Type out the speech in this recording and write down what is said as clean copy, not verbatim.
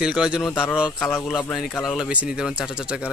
Sell করার জন্য তারাও কালারগুলো আপনার এই কালারগুলো বেছে নিতে পারেন, চারটা চারটা কালার।